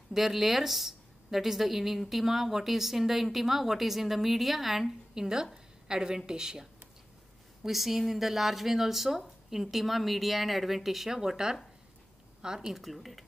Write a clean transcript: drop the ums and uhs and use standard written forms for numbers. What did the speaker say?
Their layers, that is the in intima, what is in the intima, what is in the media and in the adventitia. We seen in the large vein also intima, media and adventitia, what are included.